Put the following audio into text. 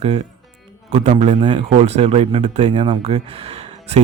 കുത്താമ്പുള്ളിയിൽ നിന്ന് ഹോൾസെയിൽ റേറ്റിന് എടുത്തു കഴിഞ്ഞാൽ നമുക്ക്.